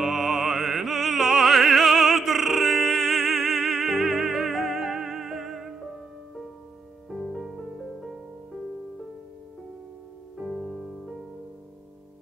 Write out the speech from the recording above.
Seine Leier drehn.